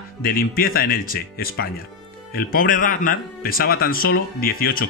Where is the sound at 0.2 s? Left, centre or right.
Left.